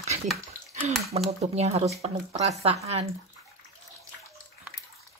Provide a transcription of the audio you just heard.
Menutupnya harus penuh perasaan.